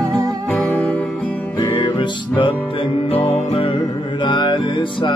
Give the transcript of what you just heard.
There is nothing on earth I desire.